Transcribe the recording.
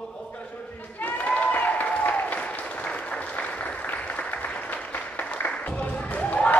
Oskar Schulti.